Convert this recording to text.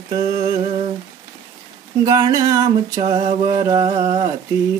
गाणं आमच्या वरातीत.